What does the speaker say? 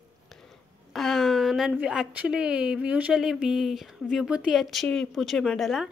ನಾನು actually usually ವಿಭೂತಿ ಹಚ್ಚಿ ಪೂಜೆ ಮಾಡಲ್ಲ.